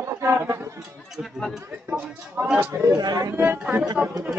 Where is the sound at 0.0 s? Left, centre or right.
Right.